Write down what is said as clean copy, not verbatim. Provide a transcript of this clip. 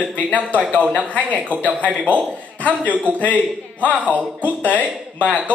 Việt Nam toàn cầu năm 2021 tham dự cuộc thi Hoa hậu quốc tế mà.